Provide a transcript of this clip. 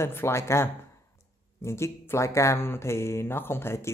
Lên flycam. Những chiếc flycam thì nó không thể chịu.